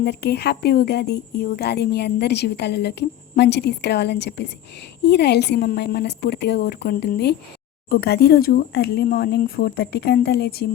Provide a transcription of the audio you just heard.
అందరికీ హ్యాపీ ఉగాది. ఈ ఉగాది మీ అందరి జీవితాలలోకి మంచి తీసుకురావాలని చెప్పేసి ఈ రాయలసీమ అమ్మాయి మనస్ఫూర్తిగా కోరుకుంటుంది. ఉగాది రోజు ఎర్లీ మార్నింగ్ 4:30కి అంతా లేచి.